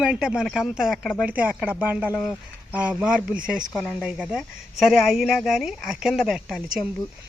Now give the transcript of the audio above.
అంటే మనకంతా ఎక్కడ పడితే అక్కడ బండలు మార్బుల్స్ వేసుకొని ఉన్నాయి కదా, సరే అయినా కానీ ఆ కింద పెట్టాలి చెంబు.